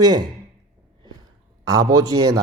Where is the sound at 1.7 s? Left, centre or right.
Centre.